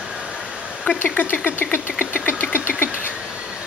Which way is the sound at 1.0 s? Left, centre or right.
Left.